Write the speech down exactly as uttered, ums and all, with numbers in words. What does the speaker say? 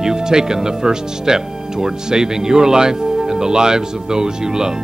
You've taken the first step toward saving your life and the lives of those you love.